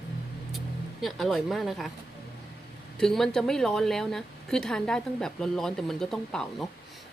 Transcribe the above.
เนี่ยอร่อยมากนะคะ ถึงมันจะไม่ร้อนแล้วนะ คือทานได้ตั้งแบบร้อนๆแต่มันก็ต้องเป่าเนาะ